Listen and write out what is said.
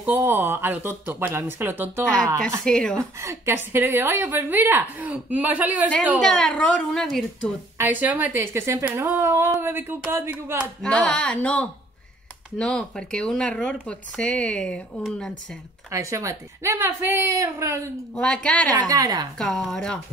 A lo tonto. Bueno, més que a lo tonto, a casero. Casero i dir: "Oye, pues mira, m'ha salido esto". Fem de l'error una virtut. Això mateix, que sempre: "No, m'he equivocat, m'he equivocat". No. Ah, no. No, perquè un error pot ser un encert. Això mateix. Anem a fer La cara. La cara. Cara.